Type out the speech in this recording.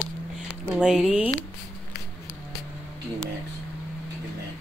Lady. D-Max.